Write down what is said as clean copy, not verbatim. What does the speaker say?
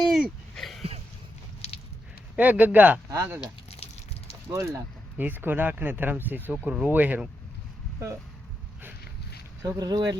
એ ગગ્ગા. હા ગગા, બોલ નાખો. હિસકો નાખને ધરમસિંહ, છોકરું રોવે હેરું. છોકરો રોવે.